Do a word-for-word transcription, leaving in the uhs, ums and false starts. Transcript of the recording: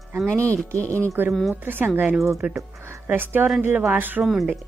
അങ്ങനെയിരിക്കെ എനിക്കൊരു മൂത്രശങ്ക അനുഭവപ്പെട്ടു. റെസ്റ്റോറൻറ്റിൽ വാഷ്റൂമുണ്ട്.